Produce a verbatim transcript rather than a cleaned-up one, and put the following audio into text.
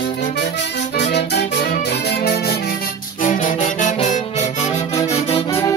(no speech)